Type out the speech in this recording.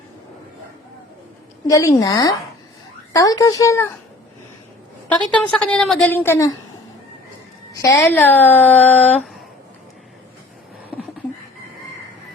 Galing na? Tawag ka, Shelo. Pakita mo sa kanila magaling ka na. Shelo!